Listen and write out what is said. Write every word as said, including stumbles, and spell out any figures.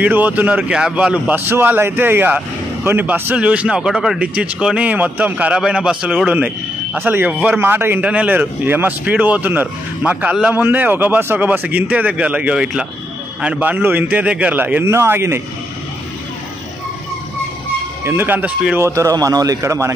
Speed పోతున్నారు cab వాళ్ళు. Bus వాళ్ళు అయితే ఇక కొన్ని బస్సులు చూసినా ఒకటొకటి డిచ్చిచ్చుకొని మొత్తం ఖరాబ్ అయిన బస్సులు కూడా ఉన్నాయి. అసలు ఎవ్వరి మాట ఇంటనే లేరు, ఏమో స్పీడ్ పోతున్నారు. మా కళ్ళ ముందే ఒక బస్సు ఒక బస్సు ఇంతే దగ్గరలో ఇగో ఇట్లా, అండ్ బండ్లు ఇంతే దగ్గరలో ఎన్నో ఆగినాయి. ఎందుకు అంత స్పీడ్ పోతారో మన వాళ్ళు ఇక్కడ మనకి.